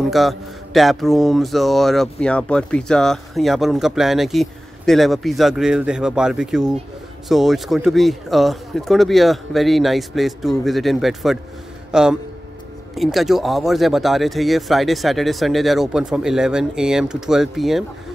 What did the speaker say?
उनका tap rooms और अब यहाँ पर पिज़्ज़ा, यहाँ पर उनका प्लान है कि they have a pizza grill, they have a barbecue. So it's going to be a very nice place to visit in Bedford. इनका जो आवर्स है बता रहे थे ये, Friday, Saturday, Sunday they are open from 11 AM to 12 PM.